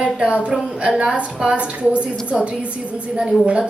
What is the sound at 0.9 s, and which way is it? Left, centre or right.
Speech, right.